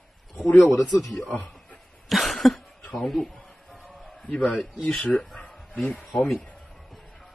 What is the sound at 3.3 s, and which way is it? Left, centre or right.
Music, left.